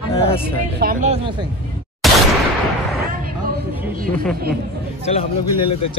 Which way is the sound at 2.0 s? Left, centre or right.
Centre.